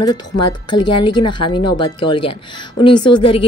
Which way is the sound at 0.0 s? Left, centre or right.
Centre.